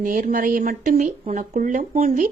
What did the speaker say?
நேர்மறையை மட்டுமே உனக்குள்ளும் உன்.